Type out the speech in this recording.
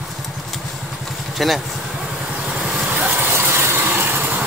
Macam mana?